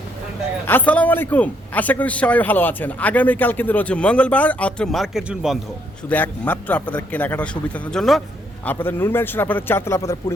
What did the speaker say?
আসসালামু আলাইকুম, আশা করি সবাই ভালো আছেন। আগামীকাল কিন্তু রোজ মঙ্গলবার, অত্র মার্কেট জুন বন্ধ, শুধু একমাত্র আপনাদের কেনাকাটার সুবিধার জন্য আপনাদের নূর ম্যানশন, আপনাদের চারতলা, আপনাদের।